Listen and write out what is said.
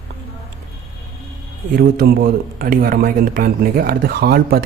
29 அடி வர மாதிரி வந்து பிளான் பண்ணிக்க. அடுத்து ஹால்.